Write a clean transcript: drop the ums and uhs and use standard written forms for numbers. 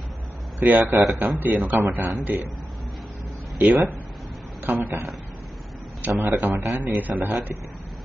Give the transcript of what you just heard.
ක්‍රියාකාරකම් තියෙනවා, කමඨහන් තියෙනවා. ඒවත් කමඨහන්. සමහර කමඨහන් මේ සඳහා තියෙනවා.